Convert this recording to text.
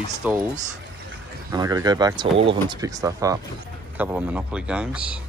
Stalls, and I got to go back to all of them to pick stuff up. A couple of Monopoly games.